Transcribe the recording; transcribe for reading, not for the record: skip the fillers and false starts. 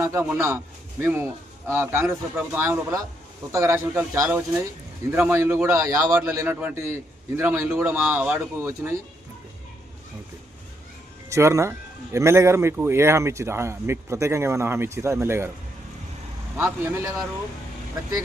మొన్న మేము కాంగ్రెస్ ప్రభుత్వం ఆయం లోపల కొత్తగా రేషన్ కార్డులు చాలా వచ్చినాయి. ఇందిరమ్మ ఇల్లు కూడా యా వార్డులో లేనటువంటి ఇందిరమ్మ ఇల్లు కూడా మా వార్డుకు వచ్చినాయి. ఓకే. చివరన ఎమ్మెల్యే గారు మీకు ఏ హామీ ఇచ్చారా? మీకు ప్రత్యేకంగా ఏమైనా హామీ ఇచ్చారా ఎమ్మెల్యే గారు? మాకు ఎమ్మెల్యే గారు ప్రత్యేక.